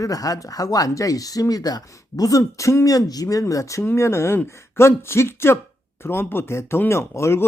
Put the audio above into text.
하고 앉아 있습니다. 무슨 측면 지면입니다. 측면은 그건 직접 트럼프 대통령 얼굴.